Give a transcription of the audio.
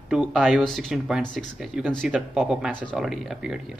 to iOS 16.6, guys. You can see that pop-up message already appeared here.